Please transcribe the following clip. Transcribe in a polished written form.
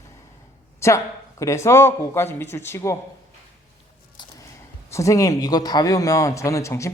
자, 그래서 그거까지 밑줄 치고, 선생님 이거 다 외우면 저는 정신